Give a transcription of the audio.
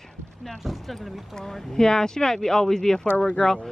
No, she's still going to be forward. Yeah, she might always be a forward girl.